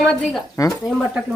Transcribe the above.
ఏం పట్టట్లు.